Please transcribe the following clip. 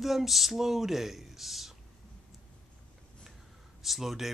Them slow days. Slow day.